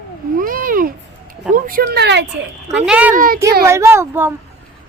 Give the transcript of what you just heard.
খুব সুন্দর আছে। মানে কি বলবো।